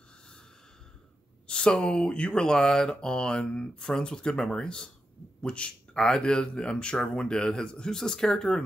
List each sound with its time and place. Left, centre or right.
1.5 s speech: centre